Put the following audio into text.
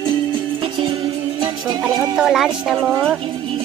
So paniudto lunch na mo.